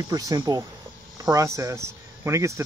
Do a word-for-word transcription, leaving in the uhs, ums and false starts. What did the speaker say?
Super simple process. When it gets to